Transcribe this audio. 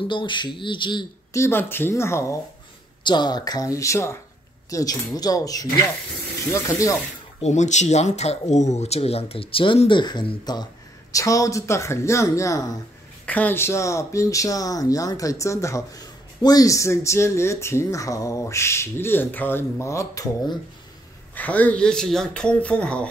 动洗衣机，地板挺好。再看一下电磁炉灶，水压肯定好。我们去阳台，哦，这个阳台真的很大，超级大，很亮亮。看一下冰箱，阳台真的好，卫生间也挺好，洗脸台、马桶，还有也是一样通风好。